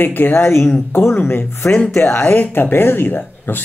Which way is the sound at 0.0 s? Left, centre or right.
Left.